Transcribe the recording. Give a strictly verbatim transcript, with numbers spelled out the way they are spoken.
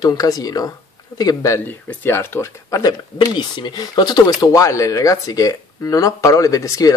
Un casino. Guardate che belli questi artwork. Guardate, bellissimi. Soprattutto questo Wildland, ragazzi, che non ho parole per descrivere.